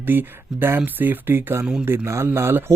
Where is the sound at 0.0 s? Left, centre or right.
Right.